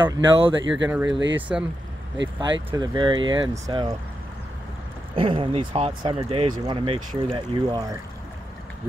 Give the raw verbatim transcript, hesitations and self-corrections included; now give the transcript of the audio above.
Don't know that you're gonna release them. They fight to the very end. So on these hot summer days, you wanna make sure that you are.